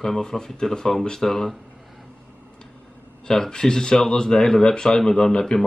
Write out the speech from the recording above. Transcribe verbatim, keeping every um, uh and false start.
Kan je hem vanaf je telefoon bestellen. Het is eigenlijk precies hetzelfde als de hele website, maar dan heb je hem.